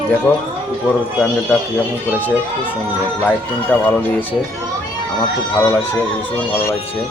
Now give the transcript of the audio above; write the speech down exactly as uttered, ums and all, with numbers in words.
দেখো উপরের প্যান্ডেলটা কীরকম করেছে, খুব সুন্দর। লাইটিংটা ভালো দিয়েছে, আমার খুব ভালো লাগছে, ভীষণ ভালো লাগছে।